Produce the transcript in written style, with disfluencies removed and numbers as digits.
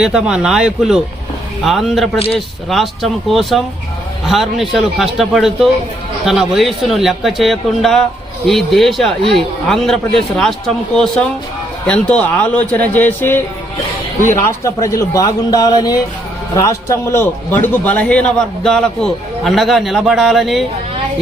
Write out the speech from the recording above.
ప్రియతమ నాయకులు ఆంధ్రప్రదేశ్ రాష్ట్రం కోసం అహర్నిశలు కష్టపడుతూ తన వయసును లెక్క చేయకుండా ఈ ఆంధ్రప్రదేశ్ రాష్ట్రం కోసం ఎంతో ఆలోచన చేసి ఈ రాష్ట్ర ప్రజలు బాగుండాలని, రాష్ట్రంలో బడుగు బలహీన వర్గాలకు అండగా నిలబడాలని.